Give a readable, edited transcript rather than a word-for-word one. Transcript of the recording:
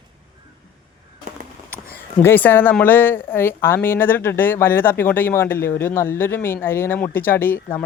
Guys, അങ്ങനെ നമ്മൾ ആ മീനതിലിട്ടിട്ട് വലയിൽ തപ്പിക്കൊണ്ടിരിക്കുമ്പോൾ കണ്ടില്ലേ, ഒരു നല്ലൊരു മീൻ അതിലിങ്ങനെ മുട്ടിച്ചാടി. നമ്മൾ.